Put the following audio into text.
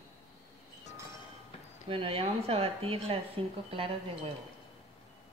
Bueno, ya vamos a batir las 5 claras de huevo.